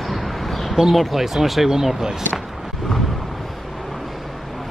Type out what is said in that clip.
One more place. I want to show you one more place.